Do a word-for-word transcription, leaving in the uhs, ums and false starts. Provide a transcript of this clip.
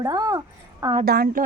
కూడా దాంట్లో.